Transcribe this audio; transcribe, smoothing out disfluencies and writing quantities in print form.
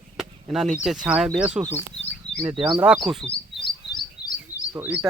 એના નીચે છાંયે બેસું છું અને ધ્યાન રાખું છું. તો એ.